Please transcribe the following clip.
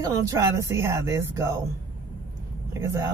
We're gonna try to see how this go. Like I said, I